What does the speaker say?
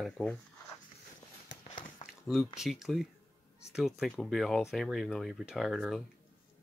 Kind of cool. Luke Kuechly, still think will be a Hall of Famer even though he retired early.